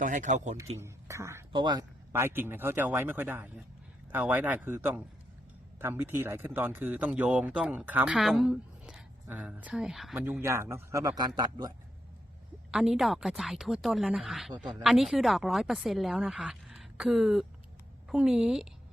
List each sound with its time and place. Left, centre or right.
0.0 s speech: right
0.8 s speech: centre
12.7 s speech: centre